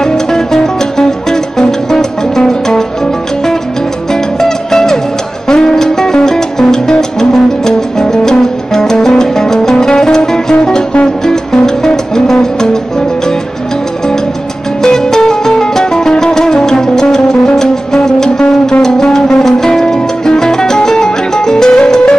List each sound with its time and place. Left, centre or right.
0.0 s music: centre
4.1 s music: centre
14.8 s music: centre